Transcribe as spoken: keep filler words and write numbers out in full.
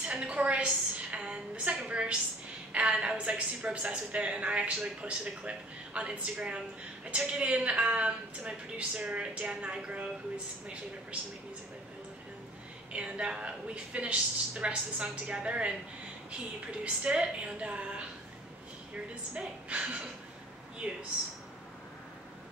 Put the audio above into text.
And the chorus and the second verse, and I was like super obsessed with it, and I actually like posted a clip on Instagram. I took it in um, to my producer, Dan Nigro, who is my favorite person to make music with. I love him. And uh, we finished the rest of the song together, and he produced it, and uh, here it is today. Use.